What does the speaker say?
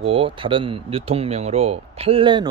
다른 유통명으로.